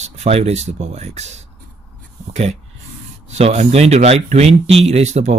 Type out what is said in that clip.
5 raised to the power x. Okay, so I'm going to write 20 raised to the power